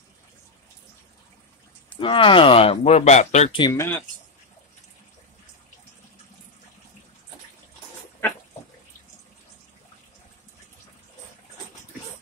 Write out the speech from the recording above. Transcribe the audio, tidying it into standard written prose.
Alright, we're about 13 minutes.